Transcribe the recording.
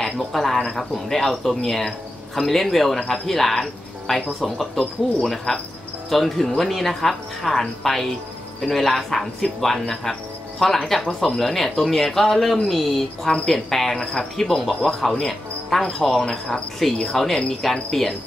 8 มกรานะครับผมได้เอาตัวเมีย Chameleon Veil นะครับที่ร้านไปผสมกับตัวผู้นะครับ จนถึงวันนี้นะครับผ่านไปเป็นเวลา 30 วันนะครับ พอหลังจากผสมแล้วเนี่ยตัวเมียก็เริ่มมีความเปลี่ยนแปลงนะครับ ที่บ่งบอกว่าเขาเนี่ยตั้งท้องนะครับ สีเขาเนี่ยมีการเปลี่ยน